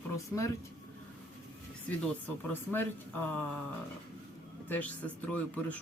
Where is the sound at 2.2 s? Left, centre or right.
Centre.